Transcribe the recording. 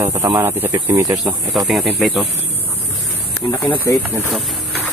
So, tatama natin sa 50 meters, no. Ito, tingnan natin yung plate, oh. Yung laki ng plate, ganito.